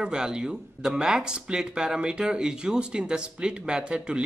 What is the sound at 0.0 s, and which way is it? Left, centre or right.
Speech, centre.